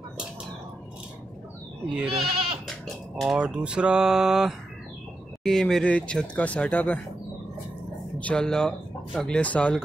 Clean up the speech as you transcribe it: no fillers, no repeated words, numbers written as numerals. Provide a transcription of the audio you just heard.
ये रहे। और दूसरा ये मेरे छत का सेटअप है, इंशाल्लाह अगले साल।